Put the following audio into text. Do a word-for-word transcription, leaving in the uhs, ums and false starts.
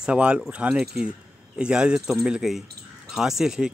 सवाल उठाने की इजाज़त तो मिल गई, हासिल ही।